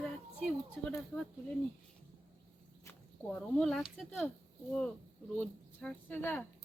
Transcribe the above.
যাচ্ছি উচ্ছে কটা একেবারে তুলে নি, গরমও লাগছে তো, ও রোদ ছাড়ছে যা।